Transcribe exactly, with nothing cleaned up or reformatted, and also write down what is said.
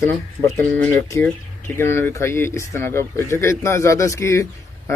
इतना बर्तन में मैंने रखी है, ठीक है, मैंने भी खाई है इस तरह का जगह। इतना ज़्यादा इसकी।